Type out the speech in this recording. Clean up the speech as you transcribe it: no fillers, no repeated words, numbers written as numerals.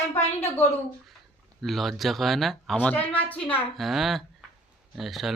আমি পাইনি না গরু। লজ্জা করে না আমার? স্টাইল মারছি না। হ্যাঁ, স্টাইল।